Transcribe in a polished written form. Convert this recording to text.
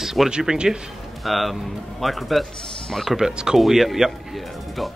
What did you bring, Jeff? Microbits. Microbits, cool, yep. Yeah, we got